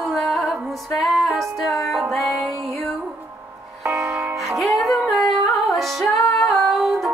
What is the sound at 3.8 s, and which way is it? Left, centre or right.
Music, right.